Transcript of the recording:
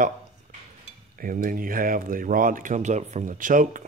And then you have the rod that comes up from the choke.